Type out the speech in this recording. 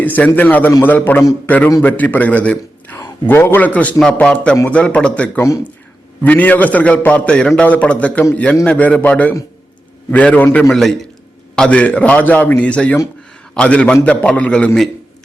செந்தில்நாதன் முதல் படம் பெரும் வெற்றி பெறுகிறது. கோகுலகிருஷ்ணா பார்த்த முதல் படத்துக்கும் விநியோகஸ்தர்கள் பார்த்த இரண்டாவது படத்துக்கும் என்ன வேறுபாடு? வேறு ஒன்றுமில்லை, அது ராஜாவின் இசையும் அதில் வந்த பாடல்களுமே.